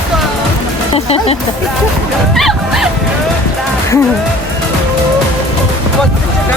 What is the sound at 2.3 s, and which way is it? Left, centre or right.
Music, centre.